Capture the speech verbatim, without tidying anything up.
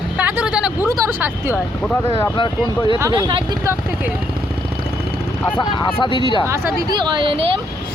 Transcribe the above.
তাদেরও যেন গুরুতর শাস্তি হয়। কোথা থেকে আপনার কোন এ থেকে? আমরা কাকদ্বীপ ব্লক থেকে। আশা আশা দিদিরা। আশা দিদি, এনএম।